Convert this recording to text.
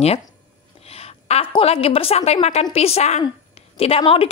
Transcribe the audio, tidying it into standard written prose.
Aku lagi bersantai makan pisang. Tidak mau.